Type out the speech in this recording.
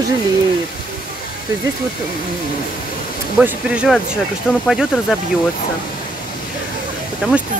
Жалеет. То есть здесь вот больше переживают за человека, что он упадет, разобьется. Потому что